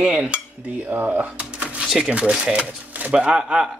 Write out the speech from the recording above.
And the chicken breast has. But I